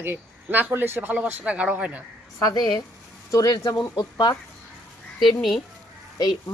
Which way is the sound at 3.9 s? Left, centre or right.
Left.